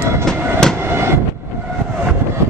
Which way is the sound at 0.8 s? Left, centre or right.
Right.